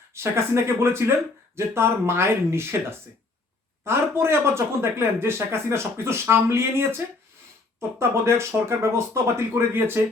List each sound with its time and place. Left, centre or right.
0.1 s speech: right
3.8 s speech: right